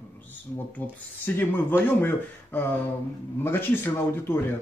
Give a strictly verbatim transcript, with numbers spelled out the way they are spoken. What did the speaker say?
Вот, вот сидим мы вдвоем, и э, многочисленная аудитория.